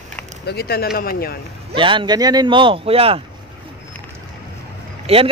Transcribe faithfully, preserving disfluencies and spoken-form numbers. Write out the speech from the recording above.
Dagitan na naman yan. Yan, ganyanin mo, kuya. Yan.